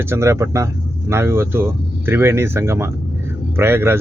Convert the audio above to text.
ಚನ್ನರಾಯಪಟ್ಟಣ. ನಾವಿವತ್ತು ತ್ರಿವೇಣಿ ಸಂಗಮ ಪ್ರಯಾಗ್ರಾಜ್.